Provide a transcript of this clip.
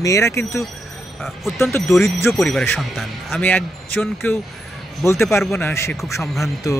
মেয়েরা কিন্তু অত্যন্ত দরিদ্র পরিবারের সন্তান। আমি একজনকেও বলতে পারবো না সে খুব সম্ভ্রান্ত।